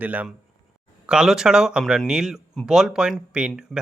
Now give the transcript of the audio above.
দিলাম। কালো ছাড়াও আমরা নীল বল পয়েন্ট পেন।